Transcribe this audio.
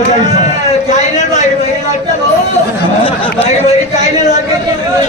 China बाहेर बाहेर वाटतं भाऊ, बाहेर बाहेर चायना लागते.